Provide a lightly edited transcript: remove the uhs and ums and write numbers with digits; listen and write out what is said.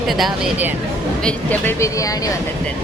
ഇതാ വരികയാണ്. വെജിറ്റബിൾ ബിരിയാണി വന്നിട്ടുണ്ട്.